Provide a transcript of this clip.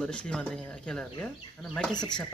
Ishlayman degan akalarga mana makasir.